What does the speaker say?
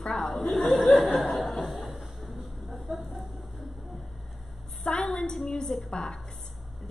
Proud. Silent music box.